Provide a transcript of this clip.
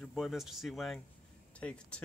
Your boy Mr. C Wang, take two.